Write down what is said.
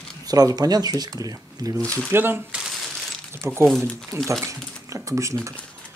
Сразу понятно, что есть крылья для велосипеда. Запакованы, ну, так, как обычно.